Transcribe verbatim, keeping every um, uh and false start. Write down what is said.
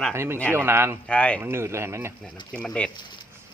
อันนี้มันเคี่ยวนาน ใช่ มันหนืดเลยเห็นไหมเนี่ย เนี่ยน้ำจิ้มมันเด็ด